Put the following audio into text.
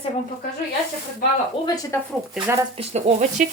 Я вам покажу, я ще придбала овочі та фрукти. Зараз пішли овочі.